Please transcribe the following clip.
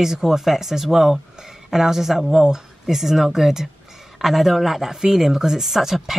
Physical effects as well. And I was just like, whoa, this is not good. And I don't like that feeling because it's such a